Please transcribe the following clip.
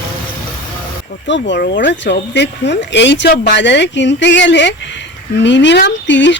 কত বড় বড় চপ দেখুন। এই চপ বাজারে কিনতে গেলে মিনিমাম 30।